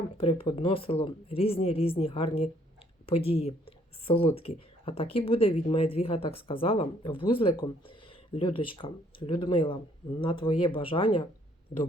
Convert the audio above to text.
Преподносило різні гарні події, солодкі. А так і буде, відьма Ядвіга так сказала, вузликом. Людочка, Людмила, на твоє бажання.